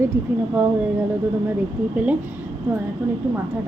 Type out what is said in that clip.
টিফিনও খাওয়া হয়ে গেল, তো তোমরা দেখতেই পেলে। তো এখন একটু মাথাটা।